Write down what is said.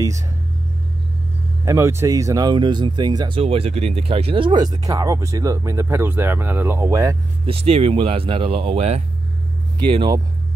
MOTs and owners and things, that's always a good indication, as well as the car, obviously. Look, I mean, the pedals there haven't had a lot of wear. The steering wheel hasn't had a lot of wear. Gear knob.